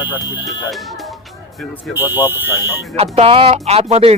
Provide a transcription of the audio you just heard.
फिर से जाएंगे, फिर उसके बाद वापस आएंगे। आता आतमध्ये.